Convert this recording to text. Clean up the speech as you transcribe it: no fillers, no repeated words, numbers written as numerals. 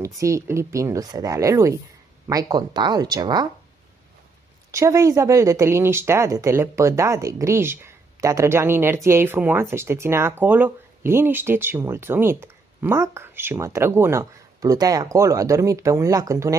Simți lipindu-se de ale lui. Mai conta altceva? Ce avea Isabel de te liniștea, de te lepăda de griji, te atrăgea în inerția ei frumoasă și te ținea acolo, liniștit și mulțumit, mac și mătrăgună. Pluteai acolo, adormit pe un lac întunecos.